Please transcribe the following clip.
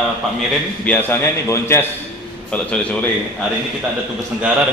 Pak Mirin, biasanya ini bonces kalau sore-sore. Hari ini kita ada tugas negara.